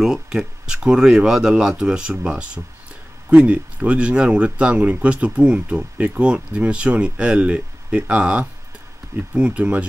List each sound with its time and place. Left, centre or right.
0.0 s speech: centre